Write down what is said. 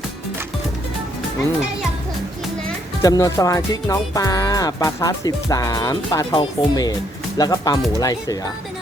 อืม แต่อยากเถอะกินนะ จำนวนสมาชิกน้องปลาปลาคาร์ฟ13 ปลาทองโคเมดแล้วก็ปลาหมูลายเสือ